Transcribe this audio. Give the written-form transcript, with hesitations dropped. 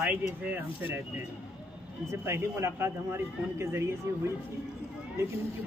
भाई जैसे हमसे रहते हैं। इनसे पहली मुलाकात हमारी फ़ोन के ज़रिए से हुई थी, लेकिन इनकी।